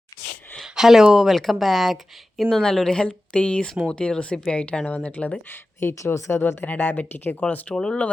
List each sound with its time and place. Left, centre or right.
0.6 s a sound: centre
1.0 s speech: centre
1.4 s speech: centre
2.4 s speech: centre
3.0 s speech: left
5.5 s speech: left
7.7 s speech: centre